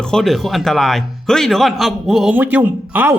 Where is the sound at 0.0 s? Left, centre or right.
Centre.